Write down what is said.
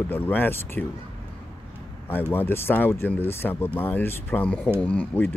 The rescue. I was thousands of miles from home with